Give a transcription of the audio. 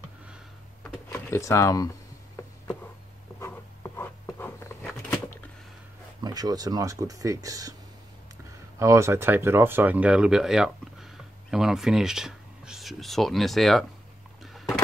It's make sure it's a nice good fix. I also taped it off so I can go a little bit out, and when I'm finished sorting this out,